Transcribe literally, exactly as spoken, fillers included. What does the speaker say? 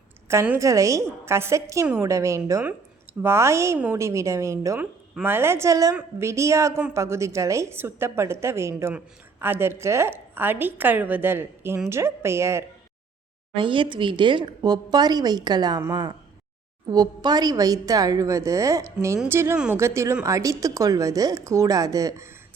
கண்களை கசக்கி மூட வேண்டும். வாயை மூடிவிட வேண்டும். மலஜலம் வெளியாகும் பகுதிகளை சுத்தப்படுத்த வேண்டும். அதற்கு அடிக்கழுவுதல் என்று பெயர். மையத் வீட்டில் ஒப்பாரி வைக்கலாமா? ஒப்பாரி வைத்து அழுவது, நெஞ்சிலும் முகத்திலும் அடித்து கொள்வது கூடாது.